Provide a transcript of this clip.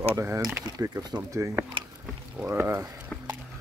Other hand to pick up something or.